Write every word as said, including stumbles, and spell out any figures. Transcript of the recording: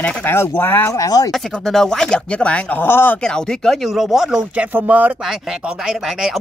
Nè các bạn ơi, wow các bạn ơi, xe container quái vật nha các bạn. Đó, cái đầu thiết kế như robot luôn, Transformer đó các bạn. Nè còn đây các bạn, đây.